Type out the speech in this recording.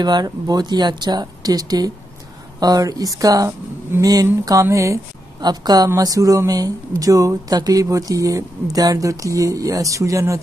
बहुत ही अच्छा टेस्ट है और इसका मेन काम है आपका मसूड़ों में जो तकलीफ होती है, दर्द होती है या सूजन होती।